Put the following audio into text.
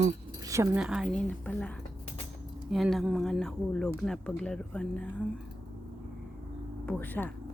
Siyam na ani na pala. Yan ang mga nahulog na paglaruan ng pusa.